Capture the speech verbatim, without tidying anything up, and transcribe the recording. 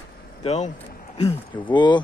Então, eu vou.